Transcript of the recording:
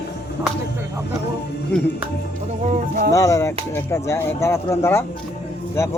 না দাদা, একটা দাঁড়া, তুলেন, দাঁড়া, দেখো।